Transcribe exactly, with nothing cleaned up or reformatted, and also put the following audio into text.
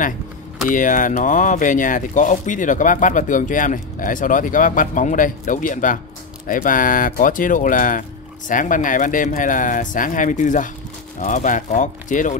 Này thì nó về nhà thì có ốc vít thì là các bác bắt vào tường cho em này. Đấy, sau đó thì các bác bắt bóng vào đây, đấu điện vào. Đấy, và có chế độ là sáng ban ngày ban đêm hay là sáng hai mươi tư giờ. Đó, và có chế độ.